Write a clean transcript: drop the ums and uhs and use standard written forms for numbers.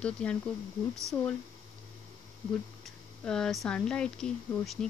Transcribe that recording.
होती है उनको good soul, good sunlight की रोशनी।